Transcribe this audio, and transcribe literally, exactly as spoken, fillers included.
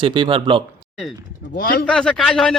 Paver block. ঠিক আছে, কাজ হয় না।